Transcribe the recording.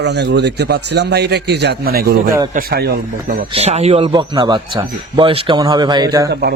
রঙের গরু দেখতে পাচ্ছিলাম ভাই, এটা কি জাত মানে গরু ভাই? একটা শাহিওয়াল বকনা বাচ্চা। শাহিওয়াল বকনা বাচ্চা। বয়স কেমন হবে ভাই এটা? 12।